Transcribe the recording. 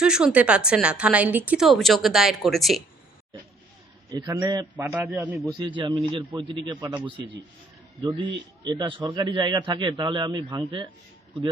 শুনতে পাচ্ছেন না। থানায় লিখিত অভিযোগ দায়ের করেছি। এখানে পাটা যে আমি বসিয়েছি, আমি নিজের পৈতৃকে পাটা বসিয়েছি। যদি এটা সরকারি জায়গা থাকে তাহলে আমি ভাঙতে।